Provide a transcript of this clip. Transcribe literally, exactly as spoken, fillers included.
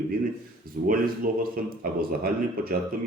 Людини з волі з логосом або загальним початком.